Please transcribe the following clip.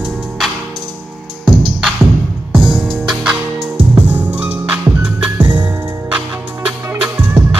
(no speech)